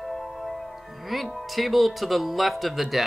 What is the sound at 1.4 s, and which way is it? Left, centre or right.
Speech, centre.